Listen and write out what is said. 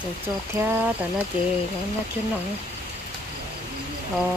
Rồi cho theo tao nó chị nó chưa nóng.